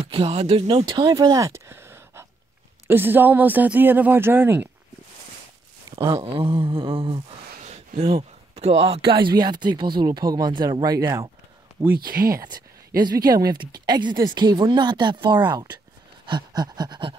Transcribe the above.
God, there's no time for that. This is almost at the end of our journey. Guys, we have to take Plusle to a Pokemon Center right now. We can't. Yes, we can. We have to exit this cave. We're not that far out.